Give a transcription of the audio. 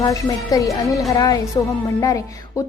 Subhash Metkari, Anil Harale, Soham Bhandare.